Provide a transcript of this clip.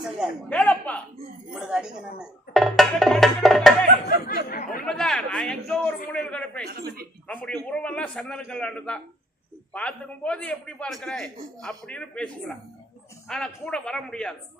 கேளப்பா. உங்களுக்கு அடிக்கணும்னு. எனக்கு அடிக்கணும் தானே? உண்மைதான். நான் எங்கோ ஒரு மூலையில் கிடப்பேன். நம்முடைய உறவெல்லாம் சந்தன கல்லாண்டு தான். பார்த்துக்கும் போது எப்படி பார்க்கிறேன் அப்படின்னு பேசிக்கலாம். ஆனா கூட வர முடியாது.